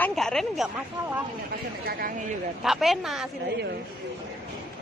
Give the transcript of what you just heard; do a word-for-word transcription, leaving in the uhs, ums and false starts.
Enggak rene enggak masalah. Nek pas nek kakange yo kan. Gak penak sini. Ayo.